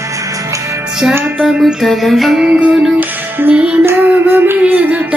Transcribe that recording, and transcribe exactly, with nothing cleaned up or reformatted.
శాపము తల వంగును నీ నామము ఎదుట.